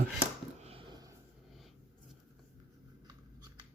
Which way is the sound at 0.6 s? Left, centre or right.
Right.